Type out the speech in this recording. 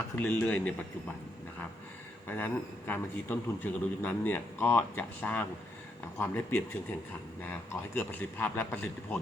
ขึ้นเรื่อยๆ ในปัจจุบันนะครับ เพราะฉะนั้นการบัญชีต้นทุนเชิงกลยุทธ์นั้นเนี่ยก็จะสร้างความได้เปรียบเชิงแข่งขันนะก่อให้เกิดประสิทธิภาพและประสิทธิผล